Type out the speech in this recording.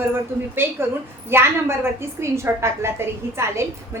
तुम्ही पे करून या नंबरवरती स्क्रीनशॉट टाकला तरीही चालेल.